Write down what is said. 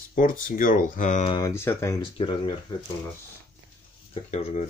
Sports Girl, 10 английский размер. Это у нас, как я уже говорил,